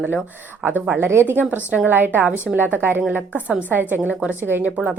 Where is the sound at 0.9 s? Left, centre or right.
Right.